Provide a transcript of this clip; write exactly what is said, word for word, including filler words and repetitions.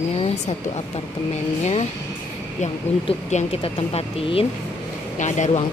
Satu apartemennya yang untuk yang kita tempatin, yang ada ruang.